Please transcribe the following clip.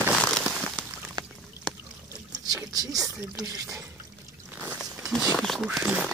Водичка чистая бежит. Птички кушают.